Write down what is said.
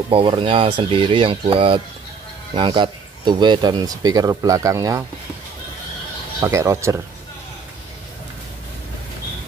Powernya sendiri yang buat ngangkat tuwe dan speaker belakangnya pakai Roger.